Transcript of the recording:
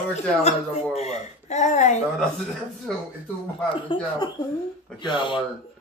We can't manage no more, man. All right. No, that's too bad. We can't manage.